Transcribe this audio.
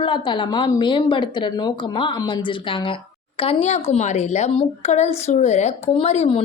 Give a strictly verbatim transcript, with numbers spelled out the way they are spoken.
தலமாக மேம்படுத்துகிற நோக்கமாக அமைஞ்சிருக்காங்க. கன்னியாகுமரியில் முக்கடல் சூழுற குமரி.